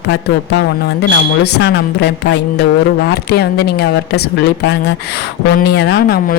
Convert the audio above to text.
காப்பாற்றுவப்பா, உன்னை வந்து நான் முழுசாக நம்புகிறேன்ப்பா. இந்த ஒரு வார்த்தையை வந்து நீங்கள் அவர்கிட்ட சொல்லி பாருங்கள். உன்னைய தான் நான்.